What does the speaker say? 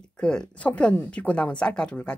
그 송편 빚고 남은 쌀가루를 가지고.